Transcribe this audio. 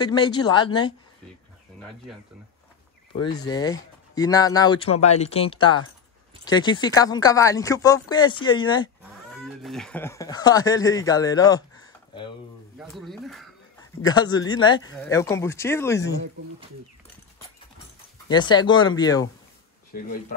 De meio de lado, né? Fica, não adianta, né? Pois é. E na última baile, quem que tá? Que aqui ficava um cavalinho que o povo conhecia aí, né? Olha ele aí. Olha ele aí, galera, ó. É o... Gasolina. Gasolina, né? É o combustível, Luizinho? É combustível. E essa é agora, Biel? Chegou aí pra